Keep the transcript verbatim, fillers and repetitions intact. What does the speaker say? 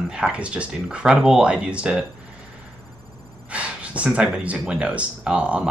Hack is just incredible. I've used it since I've been using Windows uh, on my